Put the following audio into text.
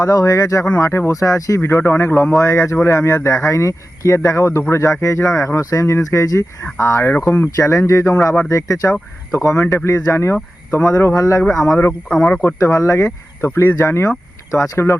খাওয়া দাওয়া হয়ে গেছে, এখন মাঠে বসে আছি। ভিডিওটা অনেক লম্বা হয়ে গেছে বলে আমি আর দেখাইনি, কি আর দেখাবো, দুপুরে যা খেয়েছিলাম এখনও সেম জিনিস খেয়েছি। আর এরকম চ্যালেঞ্জ যদি তোমরা আবার দেখতে চাও তো কমেন্টে প্লিজ জানিও, তোমাদেরও ভালো লাগবে, আমারও করতে ভালো লাগে, তো প্লিজ জানিও। তো আজকের ব্লগ।